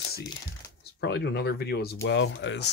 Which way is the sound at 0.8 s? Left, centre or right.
Left.